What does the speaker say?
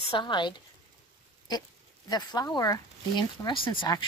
Side, the flower, the inflorescence actually.